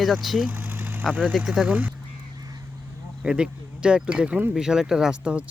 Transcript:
যাচ্ছি, আপনারা দেখতে থাকুন। এদিকটা একটু দেখুন, বিশাল একটা রাস্তা হচ্ছে।